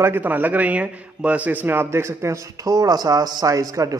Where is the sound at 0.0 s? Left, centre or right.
Right.